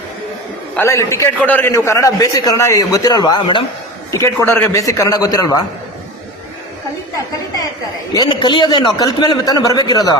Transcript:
ಅಲ್ಲ, ಇಲ್ಲಿ ಟಿಕೆಟ್ ಕೊಡೋರಿಗೆ ನೀವು Kannada, basic Kannada ಗೊತ್ತಿರಲ್ವಾ madam? Ticket ಕೊಡೋರಿಗೆ basic Kannada ಗೊತ್ತಿರಲ್ವಾ? ಕಲಿತಾ ಕಲಿತಾ ಇರ್ತಾರೆ. ಏನು ಕಲಿಯೋದೇನೋ, ಕಲ್ತ ಮೇಲೆ ತಾನೇ ಬರ್ಬೇಕಿರೋದು.